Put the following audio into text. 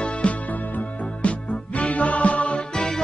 Vigo.